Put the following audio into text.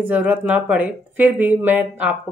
ज़रूरत ना पड़े, फिर भी मैं आपको।